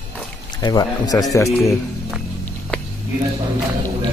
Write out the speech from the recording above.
Hai Pak, Om Swastiastu.